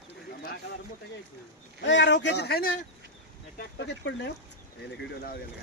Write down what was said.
ए, अरे ओके आहे ना, ओके पडलं. व्हिडिओ लावलेला.